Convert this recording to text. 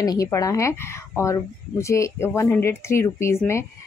नहीं पड़ा है और मुझे 103 रुपीज़ में।